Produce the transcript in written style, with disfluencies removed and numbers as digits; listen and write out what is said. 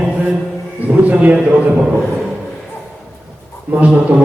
Zwrócę je w drodze powrotnej. Masz na to.